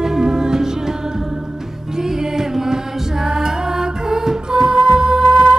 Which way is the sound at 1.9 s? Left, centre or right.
Centre.